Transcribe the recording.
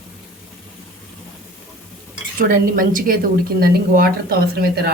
చూడండి మంచిగా అయితే ఉడికిందండి. ఇంక వాటర్తో అవసరం అయితే.